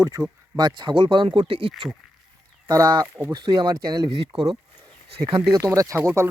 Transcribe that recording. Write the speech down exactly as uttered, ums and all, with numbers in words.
করছো বা ছাগল পালন করতে ইচ্ছুক, তারা অবশ্যই আমার চ্যানেল ভিজিট করো। সেখান থেকে তোমরা ছাগল পালন।